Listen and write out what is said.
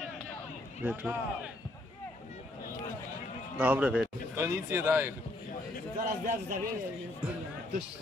Wieczór. Dobry wieczór. To nic nie daje chyba. Zaraz wiatr zawieje.